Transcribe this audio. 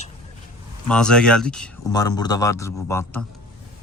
Mağazaya geldik. Umarım burada vardır bu banttan.